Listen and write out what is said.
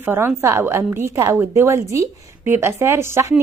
فرنسا أو أمريكا أو الدول دي بيبقى سعر الشحن.